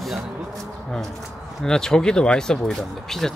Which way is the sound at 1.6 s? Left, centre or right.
Centre.